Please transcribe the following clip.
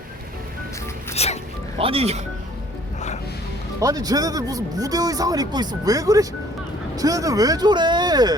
아니 쟤네들 무슨 무대 의상을 입고 있어. 왜 그래? 쟤네들 왜 저래?